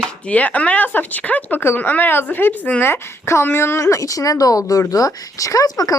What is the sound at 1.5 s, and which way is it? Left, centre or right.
Speech, left.